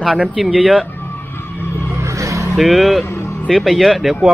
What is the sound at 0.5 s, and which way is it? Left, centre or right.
Speech, centre.